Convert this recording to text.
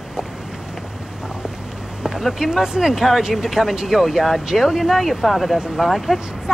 Look, you mustn't encourage him to come into your yard, Jill. You know your father doesn't like it.